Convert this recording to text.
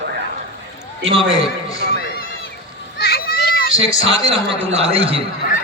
ইমামে শেখ সাদি রহমতুল্লাহ আলাইহি।